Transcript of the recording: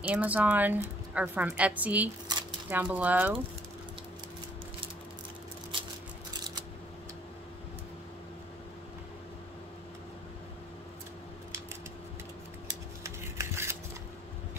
Amazon or from Etsy down below.